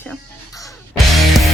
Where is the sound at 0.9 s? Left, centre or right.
Centre.